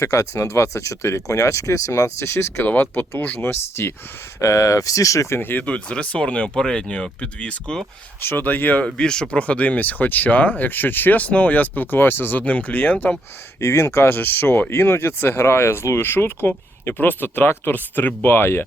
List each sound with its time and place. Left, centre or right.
0.0 s speech: left
2.6 s speech: left
4.4 s speech: left
5.4 s speech: left
5.6 s speech: centre
8.2 s speech: left
8.4 s speech: left
13.6 s speech: left